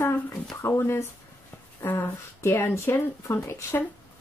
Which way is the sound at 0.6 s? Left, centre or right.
Left.